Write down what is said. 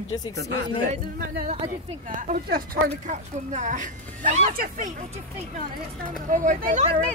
Just excuse me. It doesn't matter. No, I did think that. I was just trying to catch one there. No, watch your feet, Nana. Let's stand Oh, they like me.